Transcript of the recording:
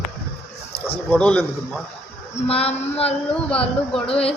అసలు గొడవలు ఎందుకమ్మా? మా అమ్మ వాళ్ళు గొడవ.